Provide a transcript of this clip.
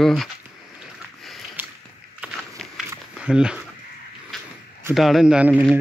ल उताबाट नि जानु मिल्ने।